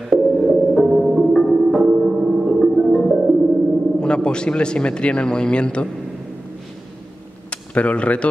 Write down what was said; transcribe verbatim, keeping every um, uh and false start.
Una posible simetría en el movimiento, pero el reto